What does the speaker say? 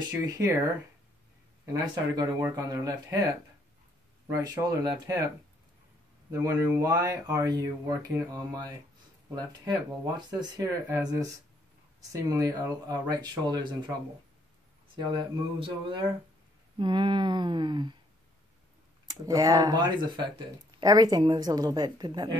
Issue here, and I started to go to work on their left hip, right shoulder, left hip. They're wondering, why are you working on my left hip? Well, watch this here as this seemingly right shoulder is in trouble. See how that moves over there? Mm. But the whole body's affected. Everything moves a little bit.